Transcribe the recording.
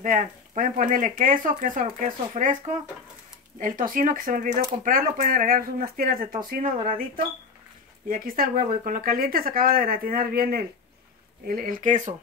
Vean, pueden ponerle queso, queso, queso fresco. El tocino que se me olvidó comprarlo, pueden agregar unas tiras de tocino doradito. Y aquí está el huevo. Y con lo caliente se acaba de gratinar bien el queso.